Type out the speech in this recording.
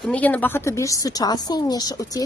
Вони є набагато більш сучасні, ніж у ті,